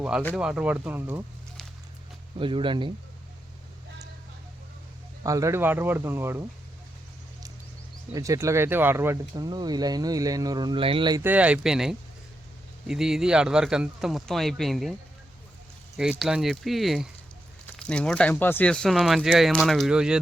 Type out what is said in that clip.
Already water పడుతుండు. ఇగో చూడండి, already water పడుతుండు వాడు. ఈ చెట్లకు అయితే వాటర్ పడుతుండు. ఈ లైను, ఈ లైను, రెండు లైన్లు అయితే అయిపోయినాయి. ఇది ఆడ వరకు అంతా మొత్తం అయిపోయింది. ఇక ఇట్లా అని చెప్పి నేను కూడా టైంపాస్ చేస్తున్నా, మంచిగా ఏమన్నా వీడియో.